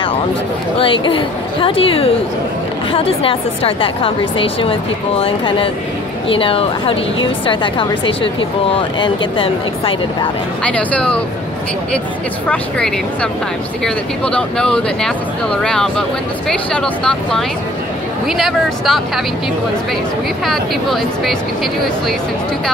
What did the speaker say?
Like, how does NASA start that conversation with people, and kind of, you know, how do you start that conversation with people and get them excited about it? I know, so it's frustrating sometimes to hear that people don't know that NASA's still around, but when the space shuttle stopped flying, we never stopped having people in space. We've had people in space continuously since